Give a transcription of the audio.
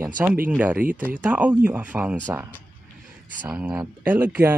Samping dari Toyota All New Avanza sangat elegan.